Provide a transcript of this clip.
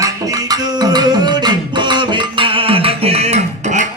அந்தி கூடி போவினாலங்கே.